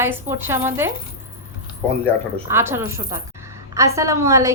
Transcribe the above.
Price পড়ছে আমাদের only 1800 টাকা। 1800 টাকা। আসসালামু আলাইকুম।